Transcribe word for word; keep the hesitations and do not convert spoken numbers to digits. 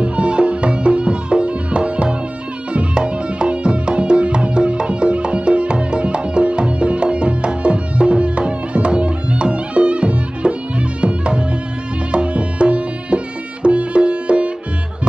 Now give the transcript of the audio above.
(no speech)